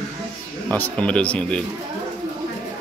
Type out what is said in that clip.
As câmerazinhas dele.